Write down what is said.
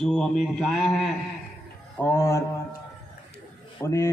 जो हमें दिखाया है और उन्हें।